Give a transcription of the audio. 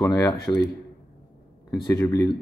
One are actually considerably